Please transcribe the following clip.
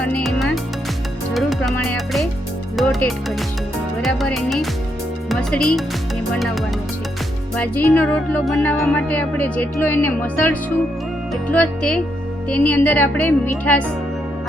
અને એમાં જરૂર પ્રમાણે આપણે લોટ એડ કરીશું. બરાબર એને મસળીને બનાવવાનો છે. બાજરીનો રોટલો બનાવવા માટે આપણે જેટલો એને મસળશું એટલો જ તેની અંદર આપણે મીઠાશ.